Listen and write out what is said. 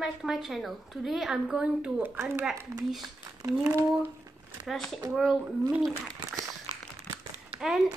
Back to my channel. Today I'm going to unwrap these new Jurassic World Minipacks. And